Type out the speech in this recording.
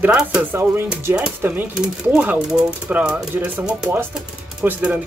Graças ao Ring Jet também, que empurra o World para a direção oposta, considerando